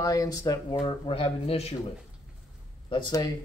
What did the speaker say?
Clients that we're having an issue with. Let's say